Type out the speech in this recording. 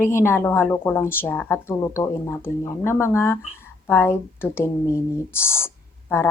Hinalo-halo ko lang siya at lulutuin natin yan ng mga 5 to 10 minutes para